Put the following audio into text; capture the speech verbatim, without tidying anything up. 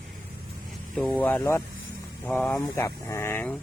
ตัวรถ พร้อมกับหาง